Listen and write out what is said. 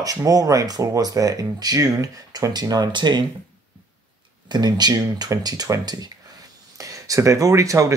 Much more rainfall was there in June 2019 than in June 2020. So they've already told